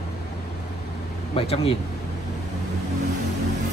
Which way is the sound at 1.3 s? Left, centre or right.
Centre.